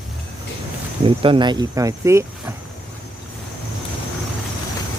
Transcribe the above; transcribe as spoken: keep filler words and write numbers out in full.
ดูต้นไหนอีกหน่อยสิ